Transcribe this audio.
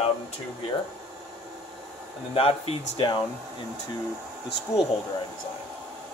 Bowden tube here, and then that feeds down into the spool holder I designed.